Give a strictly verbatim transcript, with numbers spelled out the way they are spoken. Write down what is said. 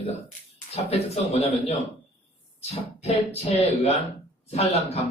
차폐 특성은 뭐냐면요. 차폐체에 의한 산란 감.